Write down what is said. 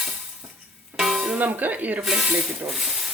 ഇത് നമുക്ക് ഈ ഒരു പ്ലേറ്റിലേക്ക് ഇട്ട് കൊടുക്കാം.